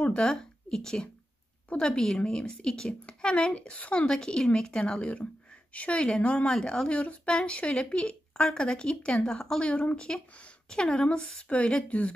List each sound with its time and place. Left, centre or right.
0.2 s a woman's voice: centre
4.1 s a woman's voice: centre
7.0 s speech: left